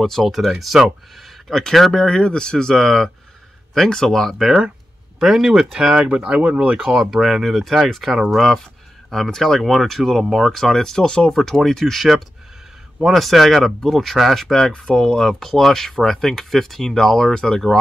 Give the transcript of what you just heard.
What sold today. So, a Carebear here. This is a Thanks a Lot Bear. Brand new with tag, but I wouldn't really call it brand new. The tag is kind of rough. It's got like one or two little marks on it. It's still sold for 22 shipped. Want to say I got a little trash bag full of plush for I think $15 at a garage.